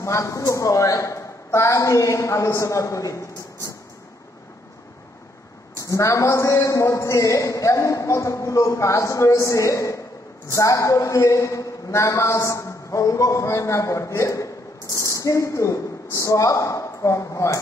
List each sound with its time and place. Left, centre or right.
0.0 s a man's voice: left
5.8 s a man's voice: left